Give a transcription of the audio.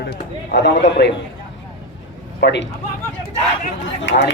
आता मात्र प्रेम पाटील आणि.